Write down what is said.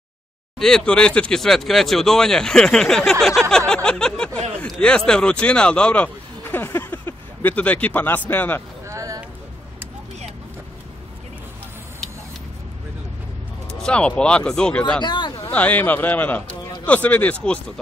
I turistički svet kreće u duvanje. Jeste vrućina, ali dobro. Bitno da je ekipa nasmejana. Samo polako, dug je dan. Da, ima vremena. To se vidi iskustvo.